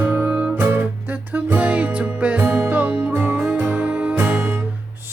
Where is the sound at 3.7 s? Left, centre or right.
Centre.